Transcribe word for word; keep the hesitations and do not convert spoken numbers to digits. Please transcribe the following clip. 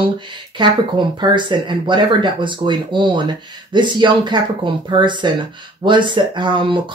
Capricorn person, and whatever that was going on, this young Capricorn person was um,